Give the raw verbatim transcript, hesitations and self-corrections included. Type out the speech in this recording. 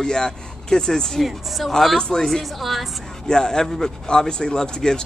Yeah, kisses. He, Yeah, so Waffles obviously, he, is awesome. Yeah, everybody obviously loves to give.